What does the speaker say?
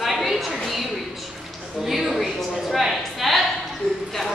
I reach or do you reach? You reach, that's right. Set, go.